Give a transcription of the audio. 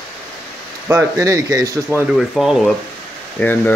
But in any case, just want to do a follow-up and